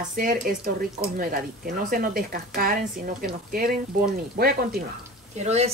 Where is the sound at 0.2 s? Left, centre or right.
Right.